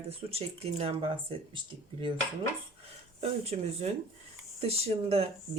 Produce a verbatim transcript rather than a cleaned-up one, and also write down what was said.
Su çektiğinden bahsetmiştik biliyorsunuz. Ölçümüzün dışında.